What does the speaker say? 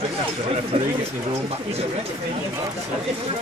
Referee getting his own back.